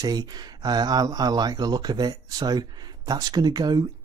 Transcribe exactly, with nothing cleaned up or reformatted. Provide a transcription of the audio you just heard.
Uh, I, I like the look of it, so that's gonna go.